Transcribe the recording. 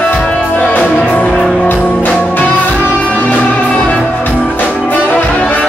(no speech)